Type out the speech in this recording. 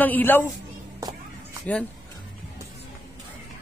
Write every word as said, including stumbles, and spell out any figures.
Ng ilaw. Yan.